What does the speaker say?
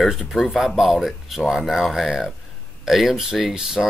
There's the proof I bought it, so I now have AMC,